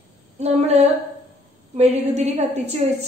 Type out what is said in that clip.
നമ്മൾ മെഴുകുതിരി കത്തിച്ച് വെച്ച്.